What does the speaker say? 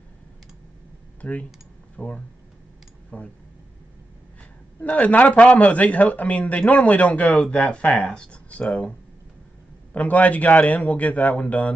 3, 4, 5. No, it's not a problem, Jose. I mean, they normally don't go that fast, so. But I'm glad you got in. We'll get that one done.